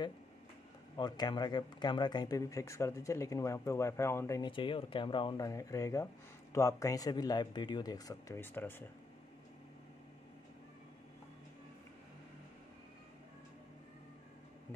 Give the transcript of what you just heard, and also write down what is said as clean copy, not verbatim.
और कैमरा कहीं पे भी फिक्स कर दीजिए, लेकिन वहाँ पे वाईफाई ऑन रहनी चाहिए और कैमरा ऑन रहेगा तो आप कहीं से भी लाइव वीडियो देख सकते हो इस तरह से।